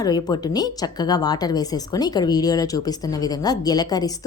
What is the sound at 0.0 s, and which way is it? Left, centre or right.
A woman's voice, centre.